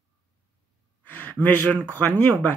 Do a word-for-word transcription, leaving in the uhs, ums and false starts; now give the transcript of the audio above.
Mais je ne crois ni au